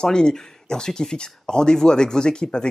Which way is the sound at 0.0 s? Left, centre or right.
Centre.